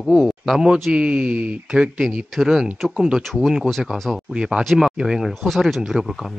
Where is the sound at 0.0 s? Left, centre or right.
Centre.